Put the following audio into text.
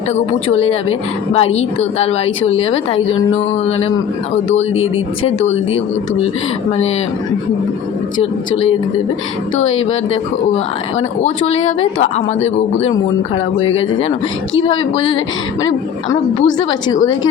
একটা গপু চলে যাবে বাড়ি, তো তার বাড়ি চলে যাবে, তাই জন্য মানে ও দোল দিয়ে দিচ্ছে, দোল দিয়ে মানে চলে যেতে দেবে। তো এবার দেখো ও মানে ও চলে যাবে, তো আমাদের গপুদের মন খারাপ হয়ে গেছে জানো, কীভাবে বোঝা যায়, মানে আমরা বুঝতে পারছি ওদেরকে।